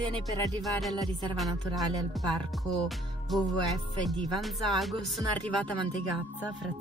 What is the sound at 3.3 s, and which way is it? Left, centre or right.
Speech, centre.